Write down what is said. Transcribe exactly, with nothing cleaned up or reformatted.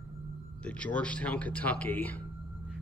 The Georgetown, Kentucky.